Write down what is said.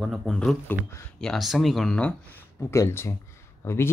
1 upon root 2 એ આ સમીકરણનો ઉકેલ છે. હવે બીજી.